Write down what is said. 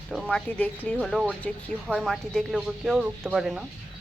তো মাটি দেখলেই হলো, ওর যে কী হয় মাটি দেখলে ওকে কেউ রুখতে পারে না।